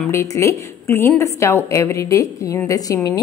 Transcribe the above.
Completely clean the stove every day, clean the chimney.